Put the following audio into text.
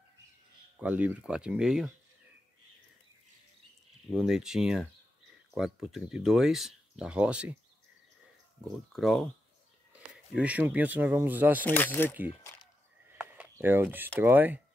Calibre 4,5. Lunetinha 4x32 da Rossi Gold Crawl. E os chumbinhos que nós vamos usar são esses aqui. É o Destroy.